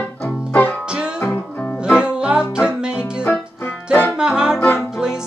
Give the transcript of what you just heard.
True love can make it. Take my heart and please.